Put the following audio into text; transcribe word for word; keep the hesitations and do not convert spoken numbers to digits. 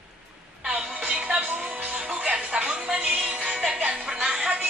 Namun cintamu bukan sabun mandi, takkan pernah habis.